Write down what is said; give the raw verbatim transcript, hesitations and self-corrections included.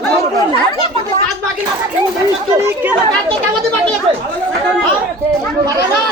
কাজ বাকি না। কাজ তো আমাদের বাকি আছে। হ্যাঁ?